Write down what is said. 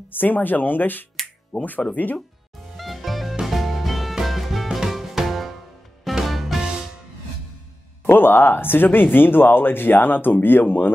Sem mais delongas, vamos para o vídeo? Olá, seja bem-vindo à aula de Anatomia Humana.